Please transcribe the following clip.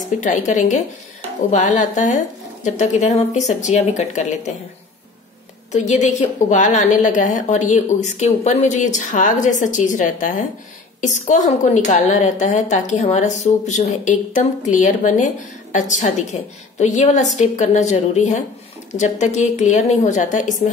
भी ट्राई करेंगे। उबाल आता है जब तक इधर हम अपनी सब्जियां भी कट कर लेते हैं। तो ये देखिए उबाल आने लगा है और ये उसके ऊपर में जो ये झाग जैसा चीज रहता है इसको हमको निकालना रहता है ताकि हमारा सूप जो है एकदम क्लियर बने, अच्छा दिखे। तो ये वाला स्टेप करना जरूरी है। जब तक ये क्लियर नहीं हो जाता इसमें।